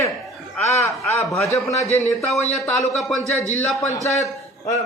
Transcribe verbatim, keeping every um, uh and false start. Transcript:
આ આ ભાજપના જે નેતાઓ અહીંયા તાલુકા પંચાયત, જિલ્લા પંચાયત.